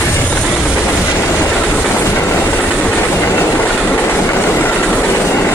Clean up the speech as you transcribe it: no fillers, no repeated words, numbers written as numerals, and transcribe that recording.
(no speech)